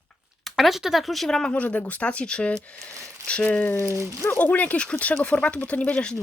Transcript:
A raczej to tak krócej w ramach może degustacji, czy no ogólnie jakiegoś krótszego formatu, bo to nie będzie aż.